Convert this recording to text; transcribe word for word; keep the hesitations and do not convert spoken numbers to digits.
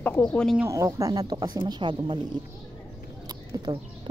Pakukunin yung okra na to kasi masyadong maliit. Ito.